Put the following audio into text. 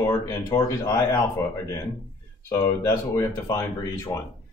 Torque, and torque is I alpha again. So that's what we have to find for each one.